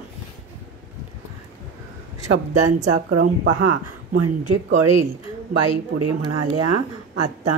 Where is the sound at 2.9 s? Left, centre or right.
Right.